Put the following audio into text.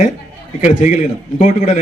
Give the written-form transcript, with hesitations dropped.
ఇక్కడ చేయగలిగినాం. ఇంకోటి కూడా.